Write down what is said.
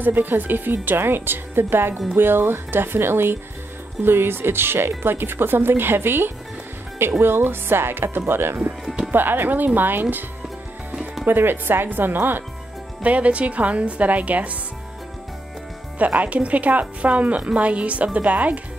Because if you don't, the bag will definitely lose its shape. Like if you put something heavy, it will sag at the bottom. But I don't really mind whether it sags or not. They are the two cons that I guess that I can pick out from my use of the bag.